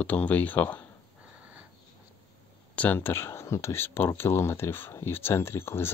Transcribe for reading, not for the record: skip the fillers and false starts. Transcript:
Потім виїхав в центр, ну, тобто пару кілометрів, і в центрі, коли